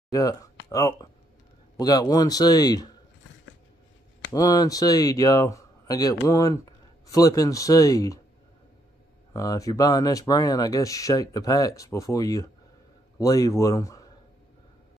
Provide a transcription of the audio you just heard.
We got one seed. One seed, y'all. I get one flipping seed. If you're buying this brand, I guess shake the packs before you leave with them.